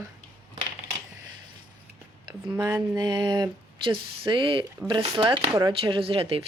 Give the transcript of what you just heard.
В мене часы, браслет, коротше, розрядився.